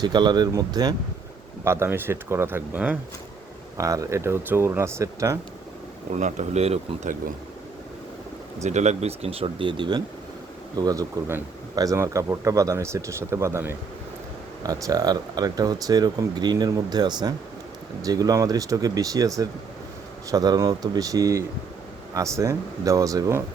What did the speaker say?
কালারের মধ্যে বাদামি সেট করা থাকবে। হ্যাঁ, আর এটা হচ্ছে ওড়নার সেটটা, ওড়নাটা হলে এরকম থাকবে। যেটা লাগবে স্ক্রিনশট দিয়ে দিবেন, যোগাযোগ করবেন। পায়জামার কাপড়টা বাদামি সেটের সাথে বাদামি। আচ্ছা, আর আরেকটা হচ্ছে এরকম গ্রিনের মধ্যে আছে, যেগুলো আমাদের স্টকে বেশি আছে, সাধারণত বেশি আছে, দেওয়া যাবে।